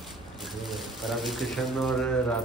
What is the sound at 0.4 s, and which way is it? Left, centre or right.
Speech, centre.